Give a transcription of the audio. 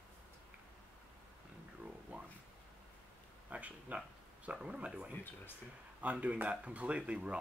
And draw one. Actually, no. Sorry, what am I doing? Interesting. I'm doing that completely wrong.